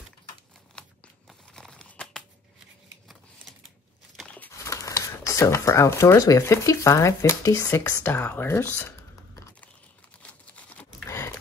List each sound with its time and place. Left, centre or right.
0.7 s tearing: centre
4.6 s speech: left
8.0 s speech: left
10.2 s a sound: centre